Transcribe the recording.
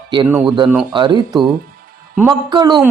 ಎನ್ನುವುದನ್ನು ಅರಿತು ಮಕ್ಕಳು.